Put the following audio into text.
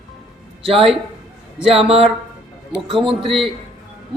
চাই যে আমার মুখ্যমন্ত্রী।